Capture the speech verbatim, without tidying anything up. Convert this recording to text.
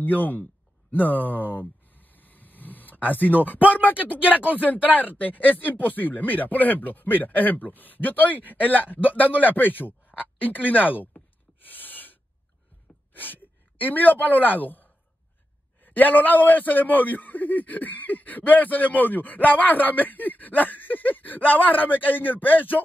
Riñón. No. Así no. Por más que tú quieras concentrarte, es imposible. Mira, por ejemplo, mira, ejemplo. Yo estoy en la, dándole a pecho, inclinado. Y miro para los lados. Y a los lados veo ese demonio. Veo ese demonio. La barra me, la, la barra me cae en el pecho.